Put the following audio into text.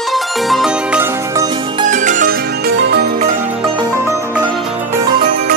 (no speech)